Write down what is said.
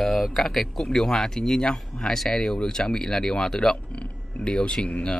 Các cái cụm điều hòa thì như nhau, hai xe đều được trang bị là điều hòa tự động, điều chỉnh.